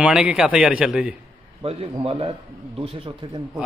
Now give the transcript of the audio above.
घुमाने की क्या तैयारी चल रही जी? बस जी घुमाला दूसरे चौथे दिन।